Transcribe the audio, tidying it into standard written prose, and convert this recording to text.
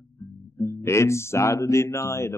It's Saturday night.